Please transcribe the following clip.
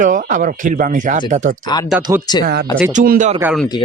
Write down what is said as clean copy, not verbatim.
আবার খিল ভাঙিছে, 8 দাঁত হচ্ছে। 8 দাঁত হচ্ছে। হ্যাঁ, আচ্ছা, এই চুন দেওয়ার কারণ কি?